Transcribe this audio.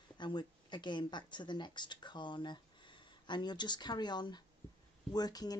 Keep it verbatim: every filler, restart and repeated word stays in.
And we're again back to the next corner, and you'll just carry on working in.